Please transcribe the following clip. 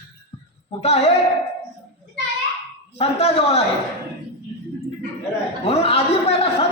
कुठं आहे? संताजवळ आहे. म्हणून आधी पहिला.